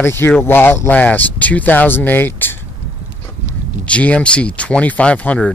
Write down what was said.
It here while it lasts. 2008 GMC 2500.